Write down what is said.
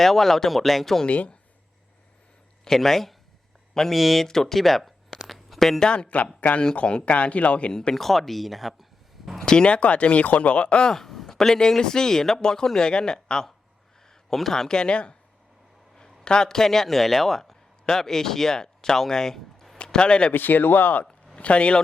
ว่าเราจะหมดแรงช่วงนี้ เห็นไหม มันมีจุดที่แบบเป็นด้านกลับกันของการที่เราเห็นเป็นข้อดีนะครับ ทีนี้ก็อาจจะมีคนบอกว่า เออไปเล่นเองเลยสินักบอลเขาเหนื่อยกันน่ะเอาผมถามแค่เนี้ย ถ้าแค่เนี้ยเหนื่อยแล้วอะระดับเอเชียจะเอาไง ถ้าระดับเอเชียรู้ว่าแค่นี้เรา